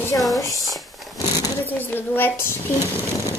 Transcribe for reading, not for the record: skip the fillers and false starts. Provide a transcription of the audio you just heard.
Wziąć może coś z lodóweczki.